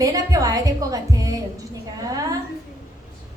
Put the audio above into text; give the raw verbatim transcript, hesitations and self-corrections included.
맨 앞에 와야 될 것 같아, 연준이가.